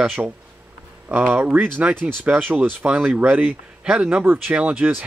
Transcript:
Special. Reed's 19 Special is finally ready. Had a number of challenges.